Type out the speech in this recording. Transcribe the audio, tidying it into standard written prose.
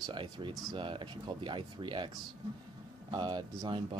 i3. It's actually called the i3X, designed by